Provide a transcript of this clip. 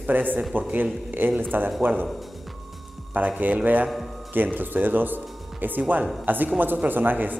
Exprese por qué él está de acuerdo, para que él vea que entre ustedes dos es igual. Así como estos personajes.